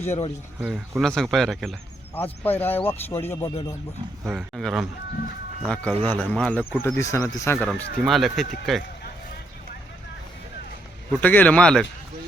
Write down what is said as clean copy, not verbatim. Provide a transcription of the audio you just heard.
जरवाडीचा. होय, कुणा संग पायरा केला? आज पायरा आहे वाक्षवाडीच्या बब्या डॉन. होय, संग्राम दाखल झालाय. मालक कुठं दिसेना ते संग्राम. ती मालक आहे ती काय? कुठं गेलं मालक?